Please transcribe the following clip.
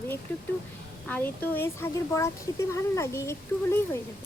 একটু একটু। আর এ তো এই শাকের বড়া খেতে ভালো লাগে, একটু হলেই হয়ে যাবে।